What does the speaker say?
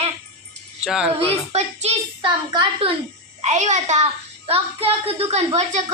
4 20-25 આમ કાર્ટૂન આવ્યા હતા, તો આખી આખી દુકાન ભરચક.